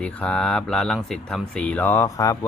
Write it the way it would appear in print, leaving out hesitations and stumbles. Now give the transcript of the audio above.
ดีครับร้านรังสิตทำสีล้อครับ